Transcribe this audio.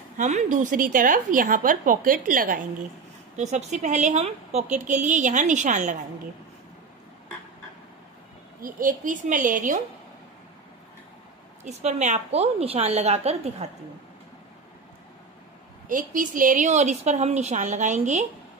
हम दूसरी तरफ यहाँ पर पॉकेट लगाएंगे। तो सबसे पहले हम पॉकेट के लिए यहाँ निशान लगाएंगे। ये एक पीस मैं ले रही हूँ, इस पर मैं आपको निशान लगाकर दिखाती हूँ। एक पीस ले रही हूँ और इस पर हम निशान लगाएंगे।